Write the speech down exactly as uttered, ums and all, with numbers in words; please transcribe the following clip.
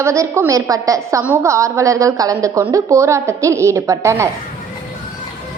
இருபதிற்கும் மேற்பட்ட சமூக ஆர்வலர்கள் கலந்து கொண்டு போராட்டத்தில் ஈடுபட்டனர்.